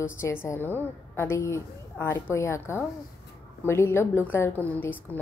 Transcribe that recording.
Use చేశాను. అది ఆరిపోయాక మిడిల్లో బ్లూ కలర్ కుందన్ తీసుకున్నాను.